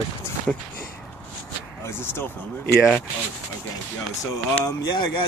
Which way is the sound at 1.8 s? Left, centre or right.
Left.